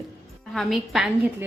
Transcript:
हा मी एक पॅन घेतलेला.